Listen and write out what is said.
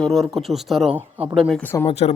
చివరి వరకు చూస్తారో అప్పుడే మీకు సమాచారం.